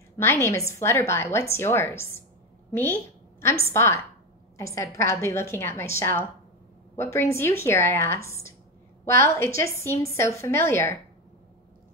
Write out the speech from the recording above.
My name is Flutterby. What's yours? Me? I'm Spot, I said proudly, looking at my shell. What brings you here? I asked. Well, it just seemed so familiar.